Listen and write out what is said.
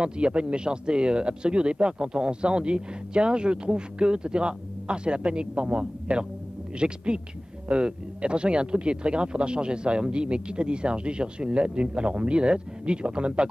Il n'y a pas une méchanceté absolue au départ. Quand on sent, on dit, tiens, je trouve que, etc. Ah, c'est la panique pour moi. Et alors, j'explique. Attention, il y a un truc qui est très grave, il faudra changer ça. Et on me dit, mais qui t'a dit ça? Je dis, j'ai reçu une lettre. Alors on me lit la lettre, je dis, tu vas quand même pas